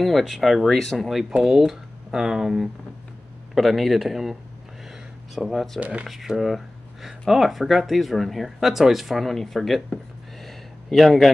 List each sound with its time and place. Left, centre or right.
0.0 s speech: centre
1.3 s speech: centre
5.8 s speech: right
6.0 s speech: centre
10.4 s a sound: centre